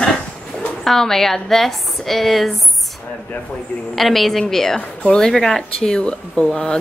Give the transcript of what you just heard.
Oh my God, this is an amazing view. Totally forgot to vlog.